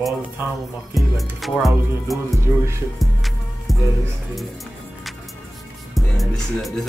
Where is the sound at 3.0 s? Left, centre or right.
Centre.